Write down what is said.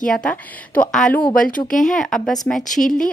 किया था। तो आलू उबल चुके हैं, अब बस मैं छील ली।